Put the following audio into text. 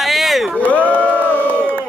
Aê!